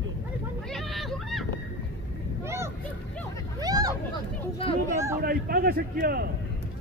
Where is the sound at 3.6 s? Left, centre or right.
Centre.